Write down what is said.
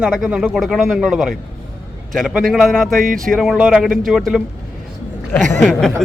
നടക്കുന്നുണ്ട്, കൊടുക്കണമെന്ന് നിങ്ങളോട് പറയും. ചിലപ്പോൾ നിങ്ങൾ അതിനകത്ത് ഈ ക്ഷീരമുള്ളവർ അകിടിൻ ചുവട്ടിലും.